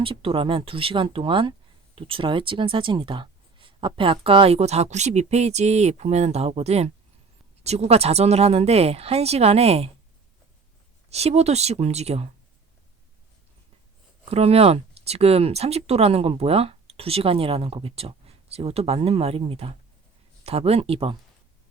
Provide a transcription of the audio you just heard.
30도라면 2시간 동안 노출하여 찍은 사진이다. 앞에 아까 이거 다 92페이지 보면은 나오거든. 지구가 자전을 하는데 1시간에 15도씩 움직여. 그러면 지금 30도라는 건 뭐야? 2시간이라는 거겠죠. 그래서 이것도 맞는 말입니다. 답은 2번.